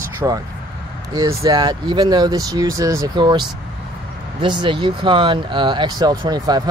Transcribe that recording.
Truck is that even though this uses, of course, this is a Yukon XL2500.